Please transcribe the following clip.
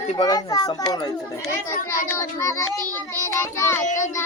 ती बघायची नाही, संपवून राहायचं नाही. 1 2 12 3 13 4 14.